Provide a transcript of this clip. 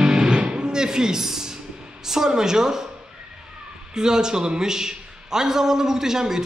Nefis. Sol majör. Güzel çalınmış. Aynı zamanda muhteşem bir.